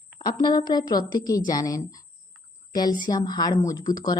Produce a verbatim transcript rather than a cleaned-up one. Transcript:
আপনারা প্রায় প্রত্যেকেই জানেন ক্যালসিয়াম হাড় মজবুত করা।